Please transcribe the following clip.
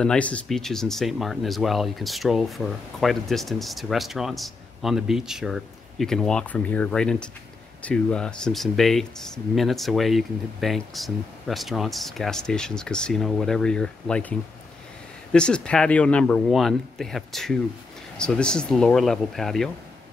The nicest beaches in St. Maarten as well. You can stroll for quite a distance to restaurants on the beach, or you can walk from here right into Simpson Bay. It's minutes away. You can hit banks and restaurants, gas stations, casino, whatever you're liking. This is patio number one. They have two. So this is the lower level patio.